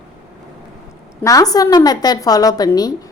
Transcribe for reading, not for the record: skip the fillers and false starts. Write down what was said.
நான் சொன்ன method follow பண்ணி.